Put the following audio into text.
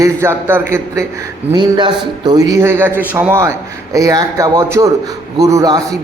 যাত্রার ক্ষেত্রে মীন রাশি তৈরি হয়ে গেছে সময়। এই একটা বছর গুরু রাশি।